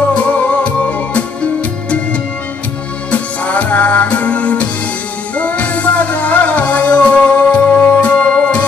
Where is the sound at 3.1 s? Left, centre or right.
Left.